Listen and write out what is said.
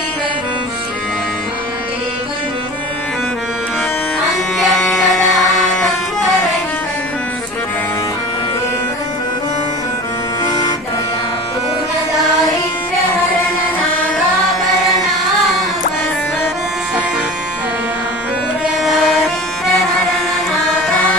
ಶಿವ ಮಹಾದೇವನು. ಅಂತ್ಯವಿಲ್ಲದ ಆತಂಕರಹಿತನು ಶಿವ ಮಹಾದೇವನು. ದಯಾಪೂರ್ಣ ದಾರಿದ್ರ್ಯ ಹರಣ ನಾಗಾಭರಣ ಭಸ್ಮಭೂಷಣ, ದಯಾಪೂರ್ಣ ದಾರಿದ್ರ್ಯ ಹರಣ.